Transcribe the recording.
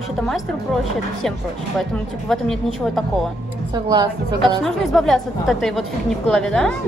Это мастеру проще, это всем проще. Поэтому, типа, в этом нет ничего такого. Согласна, согласна. Так что нужно избавляться от вот этой вот фигни в голове, да?